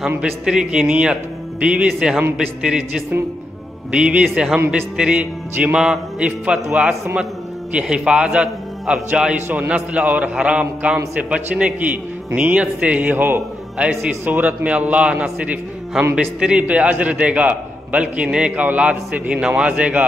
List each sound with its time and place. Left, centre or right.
0.2 s speech: centre
3.9 s a man's voice: centre
9.3 s a man's voice: right
13.1 s a man's voice: right
13.7 s a man's voice: centre
14.2 s a man's voice: right
16.0 s a man's voice: centre
16.3 s a man's voice: centre